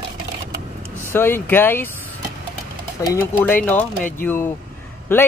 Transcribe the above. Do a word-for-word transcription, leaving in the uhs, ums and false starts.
So ayun guys. So ayun yung kulay, no? Medyo light.